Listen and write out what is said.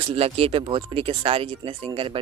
उस लकीर पे भोजपुरी के सारे जितने सिंगर।